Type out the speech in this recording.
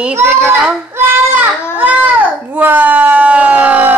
Eat, big girl. Whoa!